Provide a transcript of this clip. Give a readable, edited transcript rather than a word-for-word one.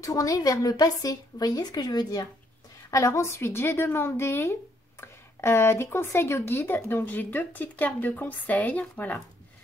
Tourner vers le passé, vous voyez ce que je veux dire? Alors ensuite, j'ai demandé des conseils au guide. Donc j'ai deux petites cartes de conseils, voilà.